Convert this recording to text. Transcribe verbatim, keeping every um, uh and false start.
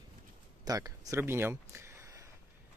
Tak, z robinią.